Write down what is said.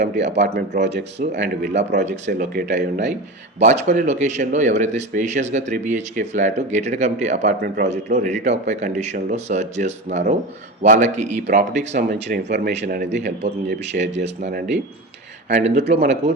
Community apartment projects and villa ప్రాజెక్ట్సే locate అయి ఉన్నాయి. బాచుపల్లి లొకేషన్లో ఎవరైతే స్పేషియస్గా 3 BHK flat gated community apartment ప్రాజెక్ట్లో ready to occupy కండిషన్లో సర్చ్ చేస్తున్నారో వాళ్ళకి ఈ ప్రాపర్టీకి సంబంధించిన ఇన్ఫర్మేషన్ అనేది హెల్ప్ అవుతుందని చెప్పి షేర్ చేస్తున్నానండి. అండ్ ఇందులో మనకు